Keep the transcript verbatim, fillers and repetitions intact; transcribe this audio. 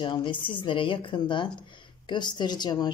Ve sizlere yakından göstereceğim.